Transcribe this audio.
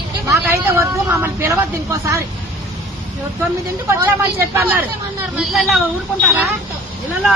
మాకైతే వద్దు, మమ్మల్ని పిలవద్దు ఇంకోసారి. 9ంటికి వచ్చామని చెప్పి అన్నారు. ఇంట్లో ఊరుకుంటారా? ఇళ్ళలో.